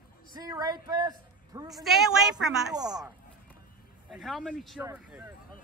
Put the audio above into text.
See, rapist? Stay away from us. And how many children?